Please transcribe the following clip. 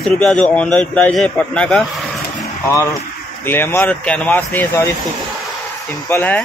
रुपया जो on road price है पटना का। और ग्लैमर कैनवास नहीं है, सॉरी सिंपल है।